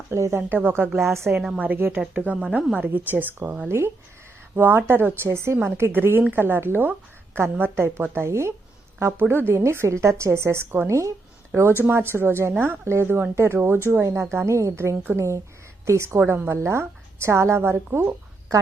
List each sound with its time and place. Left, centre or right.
0.1 s a woman's voice: right
3.7 s a woman's voice: right
11.8 s a woman's voice: right